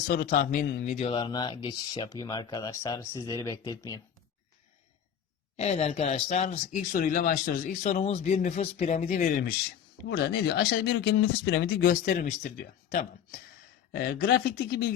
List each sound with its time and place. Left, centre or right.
0.1 s speech: left; by 4.0 s centre
5.5 s speech: left